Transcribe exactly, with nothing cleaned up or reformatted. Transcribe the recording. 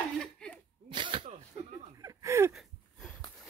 Un gato, dame la mano.